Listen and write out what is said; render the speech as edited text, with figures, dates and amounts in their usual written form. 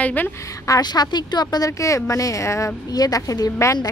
আসবেন। আর সাথে একটু আপনাদেরকে মানে ইয়ে দেখাই দিই, ব্যান্ড।